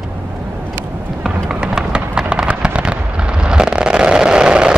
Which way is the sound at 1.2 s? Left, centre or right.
Centre.